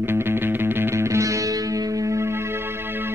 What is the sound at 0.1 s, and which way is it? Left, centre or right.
Music, right.